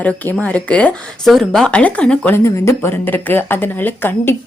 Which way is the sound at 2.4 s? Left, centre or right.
Left.